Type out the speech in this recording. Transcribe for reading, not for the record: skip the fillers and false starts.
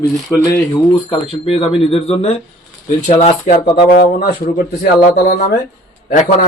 Visit করলে huge collection পেয়ে যাবেন ঈদের জন্য। ইনশাআল্লাহ আজকে আর কথা বাড়াবো না, শুরু করতেছি আল্লাহ তাআলার নামে। এখন।